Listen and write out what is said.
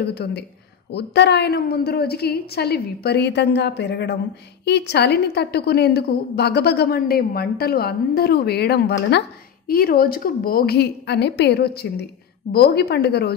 జరుగుతుంది. ఉత్తరాయణం ముందు రోజుకి చలి విపరీతంగా పెరగడం, ఈ చలిని తట్టుకునేందుకు భగభగమండే మంటలు అందరూ వేయడం వలన ఈ రోజుకు భోగి అనే పేరు వచ్చింది. భోగి పండుగ రోజు.